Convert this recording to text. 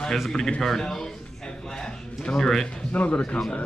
That's a pretty good card. You're right. Then I'll go to combat.